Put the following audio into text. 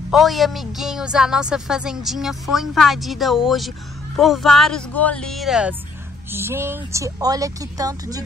Oi, amiguinhos, a nossa fazendinha foi invadida hoje por vários goliras. Gente, olha que tanto de